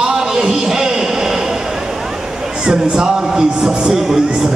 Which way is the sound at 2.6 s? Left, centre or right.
Centre.